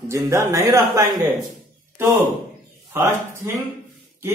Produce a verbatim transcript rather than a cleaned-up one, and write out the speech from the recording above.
जिंदा नहीं रह पाएंगे। तो फर्स्ट थिंग।